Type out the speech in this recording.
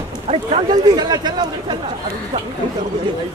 अरे चल जल्दी, चलना चलना उधर चलना।